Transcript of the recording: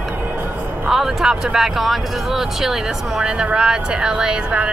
All the tops are back on because it was a little chilly this morning. The ride to LA is about